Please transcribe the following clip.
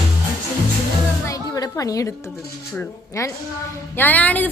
നന്നായിട്ട് ഇവിടെ പണിയെടുത്തത് ഫുൾ. ഞാനാണിത്.